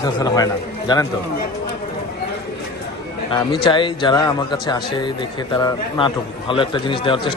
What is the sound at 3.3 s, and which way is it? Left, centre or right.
Speech, centre.